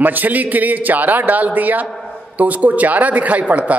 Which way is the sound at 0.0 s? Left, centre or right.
Right.